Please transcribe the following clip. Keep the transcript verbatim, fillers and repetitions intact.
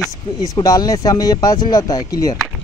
इस, इसको डालने से हमें ये पता चल जाता है क्लियर।